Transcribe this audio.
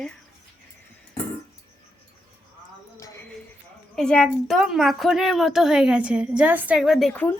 এই যে একদম মাখনের মতো হয়ে গেছে, জাস্ট একবার দেখুন।